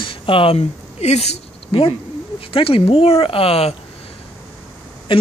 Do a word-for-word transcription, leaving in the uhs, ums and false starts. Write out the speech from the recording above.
Um, is more, mm-hmm. frankly, more uh,